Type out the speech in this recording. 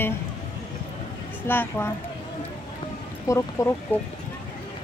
Sla kwa. Kuruk-kurukuk.